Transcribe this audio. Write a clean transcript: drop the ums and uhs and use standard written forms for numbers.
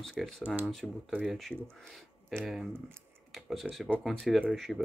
Scherzo, dai, non si butta via il cibo. Che poi se si può considerare cibo.